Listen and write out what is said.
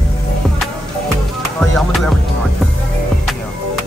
Oh yeah, I'm gonna do everything right there. Yeah.